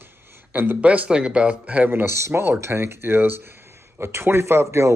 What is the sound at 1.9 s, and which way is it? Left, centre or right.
Speech, right.